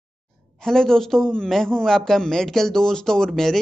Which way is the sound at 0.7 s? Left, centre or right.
Centre.